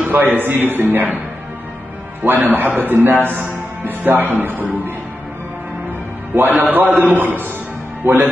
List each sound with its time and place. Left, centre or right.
0.0 s a man's voice: right
2.2 s a man's voice: right
6.3 s a man's voice: right
6.7 s a man's voice: right